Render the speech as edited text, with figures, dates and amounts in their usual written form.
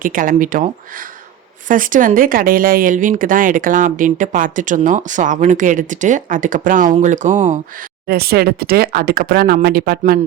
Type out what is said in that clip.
கிளம்பிட்டோம். ஃபஸ்ட்டு வந்து கடையில் எல்வினுக்கு தான் எடுக்கலாம் அப்படின்ட்டு பார்த்துட்டு இருந்தோம். ஸோ அவனுக்கு எடுத்துகிட்டு அதுக்கப்புறம் அவங்களுக்கும் ட்ரெஸ் எடுத்துகிட்டு அதுக்கப்புறம் நம்ம டிபார்ட்மெண்ட்.